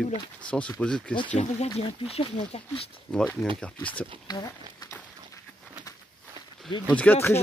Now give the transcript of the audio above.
Sans se poser de questions. Oh, tiens, regarde, il y a un pêcheur, il y a un carpiste. Ouais, il y a un carpiste. Voilà. En tout cas, très